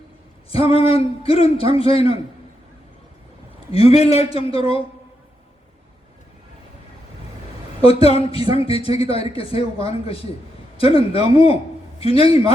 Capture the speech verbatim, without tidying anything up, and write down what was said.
사망한 그런 장소에는 유별날 정도로 어떠한 비상대책이다 이렇게 세우고 하는 것이 저는 너무 균형이